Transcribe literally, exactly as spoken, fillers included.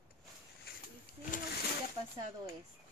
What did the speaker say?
Y sí, ha pasado esto.